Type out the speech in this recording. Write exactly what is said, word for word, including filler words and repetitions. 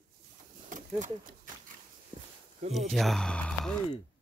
이야.